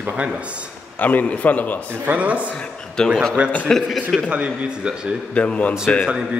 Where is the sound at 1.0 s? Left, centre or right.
Left.